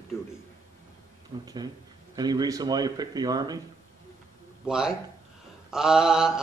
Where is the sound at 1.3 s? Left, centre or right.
Centre.